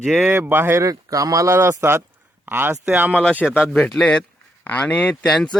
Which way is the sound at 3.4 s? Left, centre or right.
Centre.